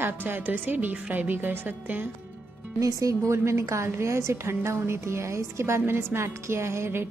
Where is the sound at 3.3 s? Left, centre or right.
Right.